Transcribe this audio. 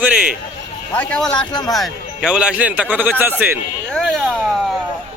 করে? ভাই, কেবল আসলাম ভাই। কেবল আসলেন, তা কত করে চাচ্ছেন? এই।